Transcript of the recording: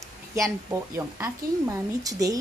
Yan po yung aking mami today.